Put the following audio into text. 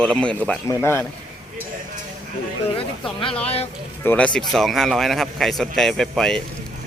ตัวละ10,000กว่าบาทหมื่นเท่าไหร่นะ ตัวละ12,500ครับ ตัวละ12,500นะครับ ใครสนใจไปปล่อย